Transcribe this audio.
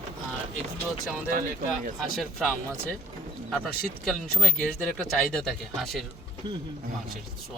আর এগুলো হচ্ছে আমাদের একটা হাঁসের ফার্ম আছে। আপনার শীতকালীন সময় গেস্টদের একটা চাহিদা থাকে হাঁসের মাংসের। সো।